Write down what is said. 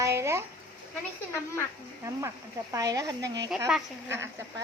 แล้ว อันนี้คือน้ำหมัก น้ำหมักจะไปแล้วทำยังไงครับ ให้ปลาแข็งแรง จะไป